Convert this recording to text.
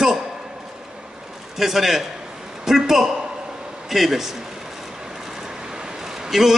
대선에 불법 개입했습니다. 이 부분.